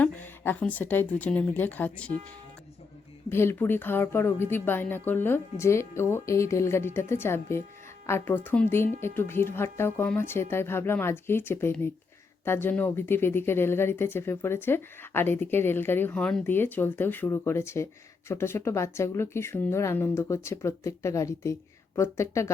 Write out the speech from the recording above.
এখন সেটাই দুজনে মিলে খাচ্ছি। ভেলপুরি খাওয়ার পর অভিদীপ বায়না করলো যে ও এই রেলগাড়িটাতে চাপবে। আর প্রথম দিন একটু ভিড় ভাট্টাও কম আছে, তাই ভাবলাম আজকেই চেপে নিক। তার জন্য অভিদীপ এদিকে রেলগাড়িতে চেপে পড়েছে, আর এদিকে রেলগাড়ি হর্ন দিয়ে চলতেও শুরু করেছে। ছোট ছোট বাচ্চাগুলো কি সুন্দর আনন্দ করছে প্রত্যেকটা গাড়িতেই, প্রত্যেকটা।